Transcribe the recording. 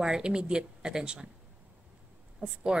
Immediate attention. Of course.